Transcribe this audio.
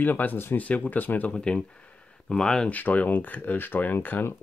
Spielerweisen, das finde ich sehr gut, dass man jetzt auch mit den normalen Steuerung steuern kann.